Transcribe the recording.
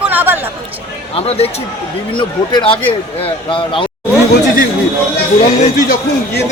এখন আবার লাফাচ্ছে। আমরা দেখছি বিভিন্ন ভোটের আগে আমি বলছি যে প্রধানমন্ত্রী যখন ইয়ে।